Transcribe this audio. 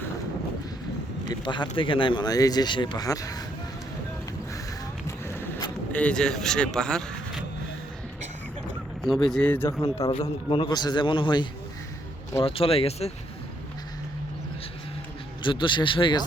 এই পাহাড় থেকে নাই মনে হয়, এই যে সেই পাহাড়, এই যে সেই পাহাড়। নবীজি যখন তারা যখন মনে করছে যে মনে হয় ওরা চলে গেছে, যুদ্ধ শেষ হয়ে গেছে।